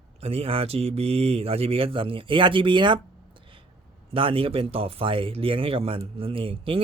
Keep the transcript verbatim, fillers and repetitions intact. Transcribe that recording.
อันนี้ RGB RGB ก็ตามนี้ ARGB นะครับ ด้านนี้ก็เป็นต่อไฟเลี้ยงให้กับมันนั่นเอง